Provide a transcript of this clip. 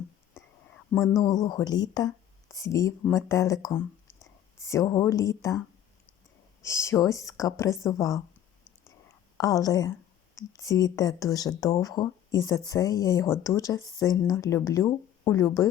Минулого літа цвів метеликом, цього літа щось капризував, але цвіте дуже довго, і за це я його дуже сильно люблю у любих.